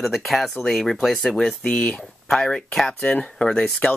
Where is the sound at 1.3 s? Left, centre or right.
Centre.